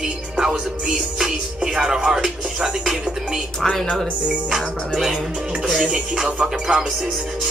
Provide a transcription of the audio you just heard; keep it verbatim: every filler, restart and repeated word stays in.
I was a beast, cheese. He had her heart, but she tried to give it to me. I don't even know who this is. Yeah, I probably lame. But she can't keep no fucking promises.